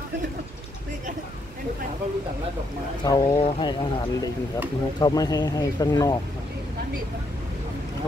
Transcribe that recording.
เขาให้อาหารลิงครับนะเขาไม่ให้ให้ข้างนอกครับ